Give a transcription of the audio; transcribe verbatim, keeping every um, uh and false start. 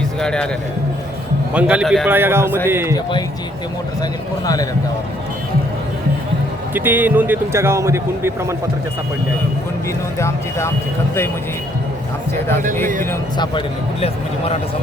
वीस गाड्या आलेल्या आहेत. बंगाली पिंपळा या गावामध्ये बाईकची ते मोटरसायकल पूर्ण आलेल्या आहेत गावात. किती नोंदी तुमच्या गावामध्ये कुणबी प्रमाणपत्राच्या सापडल्या आहेत? कुणबी नोंद आमची तर आमची खंत आहे, म्हणजे आमच्या इथं अजून एक बी नोंद सापडली नाही कुठल्याच, म्हणजे मराठा समाज.